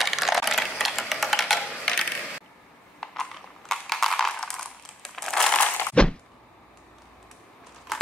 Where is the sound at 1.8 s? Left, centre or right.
Centre.